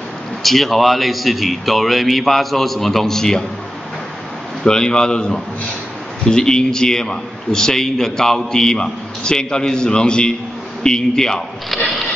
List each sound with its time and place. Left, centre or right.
0.4 s a man's voice: centre
4.6 s a man's voice: centre
11.7 s printer: centre